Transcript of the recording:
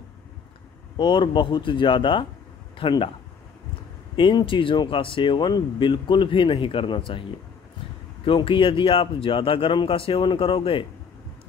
और बहुत ज़्यादा ठंडा, इन चीज़ों का सेवन बिल्कुल भी नहीं करना चाहिए, क्योंकि यदि आप ज़्यादा गर्म का सेवन करोगे।